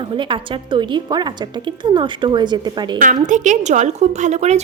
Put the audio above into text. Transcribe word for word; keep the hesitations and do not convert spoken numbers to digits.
হলে আচার তৈরির পর আচারটা কিন্তু নষ্ট হয়ে যেতে পারে। আম থেকে জল খুব ভালো করে।